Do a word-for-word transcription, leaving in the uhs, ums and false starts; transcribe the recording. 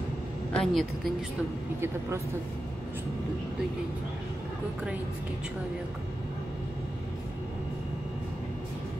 А нет, это не чтобы пить, это просто чтобы дудеть. Такой украинский человек.